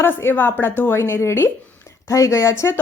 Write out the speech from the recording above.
સરસ એવા આપણા ધોવાઈને રેડી થઈ ગયા છે. તો